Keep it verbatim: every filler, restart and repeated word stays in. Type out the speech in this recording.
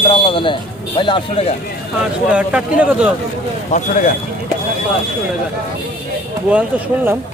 আল্লাহ জানে ভাই, আটশো টাকা। আটশো টাকা। টাটকিনা কত? পাঁচশো টাকা। পাঁচশো টাকা। বোয়াল তো শুনলাম।